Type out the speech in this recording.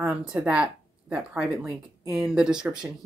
to that private link in the description.